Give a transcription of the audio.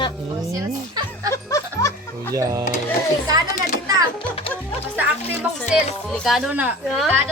Sales. Kuya. Delikado na dita. Basta active ang sales. Delikado na. Delikado.